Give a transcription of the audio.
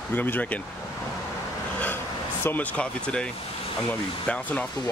We're gonna be drinking so much coffee today. I'm gonna be bouncing off the wall.